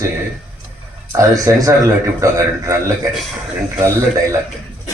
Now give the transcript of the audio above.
அது சென்சாரில் வெட்டி விட்டாங்க. ரெண்டு நல்ல கேரக்டர், ரெண்டு நல்ல டைலாக்.